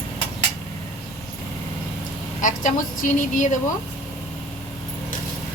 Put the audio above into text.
1 চামচ চিনি দিয়ে দেবো।